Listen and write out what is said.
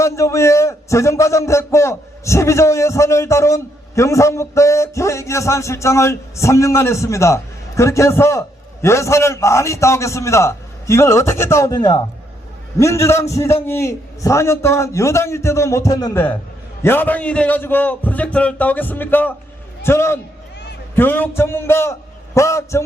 행안부의 재정과장도 했고 12조 예산을 다룬 경상북도의 기획예산실장을 3년간 했습니다. 그렇게 해서 예산을 많이 따오겠습니다. 이걸 어떻게 따오느냐? 민주당 시장이 4년 동안 여당일 때도 못했는데 야당이 돼가지고 프로젝트를 따오겠습니까? 저는 교육 전문가, 과학 전문가.